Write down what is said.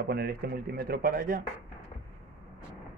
A poner este multímetro para allá.